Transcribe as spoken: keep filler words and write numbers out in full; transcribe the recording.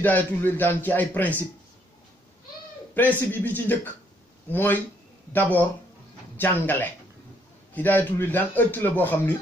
Hidayatul Wildaan ci ay principe. Principe yi bi ci njëkk mooy d'abord jàngale. Hidayatul Wildaan ëtt la boo xam ni.